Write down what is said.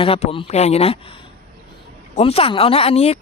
นะครับผมแพงอยู่นะ ผมสั่งเอานะ อันนี้